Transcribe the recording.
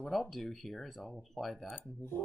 What I'll do here is I'll apply that and move on.